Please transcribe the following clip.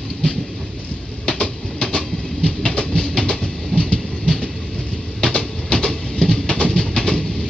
(no speech)